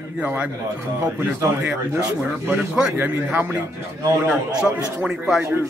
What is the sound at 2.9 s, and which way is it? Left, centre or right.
Speech, right.